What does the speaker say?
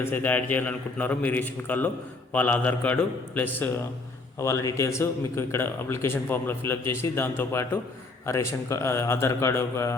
అయితే యాడ్ చేయాలనుకుంటున్నారో మీ రేషన్ కార్డులో వాళ్ళ ఆధార్ కార్డు ప్లస్ వాళ్ళ డీటెయిల్స్ మీకు ఇక్కడ అప్లికేషన్ ఫామ్లో ఫిలప్ చేసి, దాంతోపాటు ఆ రేషన్ ఆధార్ కార్డు.